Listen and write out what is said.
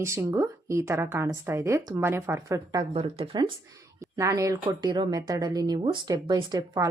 ಫಿನಿಶಿಂಗು ಈ ಥರ ಕಾಣಿಸ್ತಾ ಇದೆ. ತುಂಬಾ ಪರ್ಫೆಕ್ಟಾಗಿ ಬರುತ್ತೆ ಫ್ರೆಂಡ್ಸ್. ನಾನು ಹೇಳ್ಕೊಟ್ಟಿರೋ ಮೆಥಡಲ್ಲಿ ನೀವು step by step follow.